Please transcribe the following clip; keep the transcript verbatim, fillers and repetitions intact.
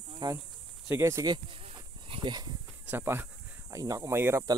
Han. Sige, sige. Sige. Isa pa. Ay, naku, mahirap talaga.